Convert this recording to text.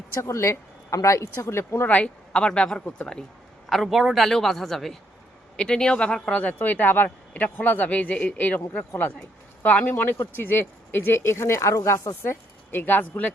ইচ্ছা করলে আমরা পুনরায় আবার ব্যবহার করতে পারি। আরও বড় ডালেও বাঁধা যাবে, এটা নিয়েও ব্যবহার করা যায়। তো এটা আবার এটা খোলা যাবে, এই যে এইরকম করে খোলা যায়। তো আমি মনে করছি যে এই যে এখানে আরও গাছ আছে, এই গাছগুলো।